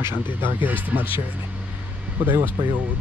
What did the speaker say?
شانتې دغه کې استعمال شوی دی. خو دا اوس په یو.